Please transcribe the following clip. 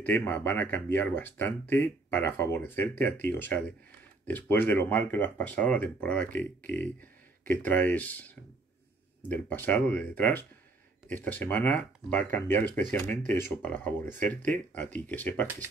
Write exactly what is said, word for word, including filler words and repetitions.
Tema van a cambiar bastante para favorecerte a ti. O sea, de, después de lo mal que lo has pasado, la temporada que, que, que traes del pasado, de detrás, esta semana va a cambiar especialmente eso para favorecerte a ti, que sepas que